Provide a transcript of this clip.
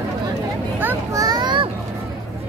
Papa.